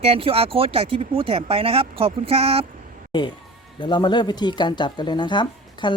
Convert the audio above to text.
แกน QR code จากที่พี่ปูแถมไปนะครับ ขอบคุณครับ เดี๋ยวเรามาเริ่มวิธีการจับกันเลยนะครับขั้น